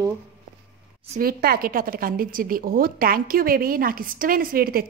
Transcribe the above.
Sweet packet అతడికి అందించింది. ఓ thank you baby, నాకు ఇష్టమైన స్వీట్.